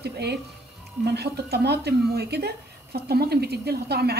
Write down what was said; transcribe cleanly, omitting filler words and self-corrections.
تبقى إيه اما نحط الطماطم وكده، فالطماطم بتدي لها طعم.